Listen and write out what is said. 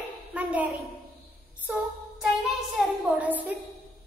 Mandarin. So China is sharing borders with